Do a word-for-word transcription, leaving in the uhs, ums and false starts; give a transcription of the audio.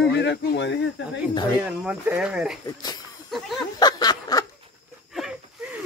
Mira cómo dije esta Estoy en el monte Everest.